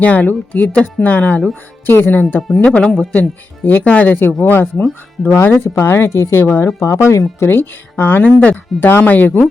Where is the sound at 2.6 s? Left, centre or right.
Centre.